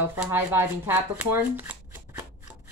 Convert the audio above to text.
For high vibing Capricorn.